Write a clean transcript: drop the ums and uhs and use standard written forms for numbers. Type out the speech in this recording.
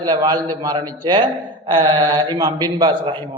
வாழ்ந்து மரணிச்ச இமாம் பின்பாஸ் ரஹிம.